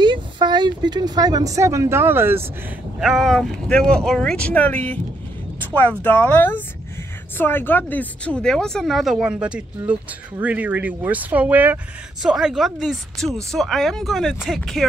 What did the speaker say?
Between $5 and $7. They were originally $12. So I got these two. There was another one, but it looked really, really worse for wear. So I got these two. So I am going to take care